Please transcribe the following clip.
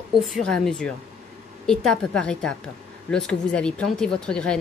Au fur et à mesure, étape par étape. Lorsque vous avez planté votre graine.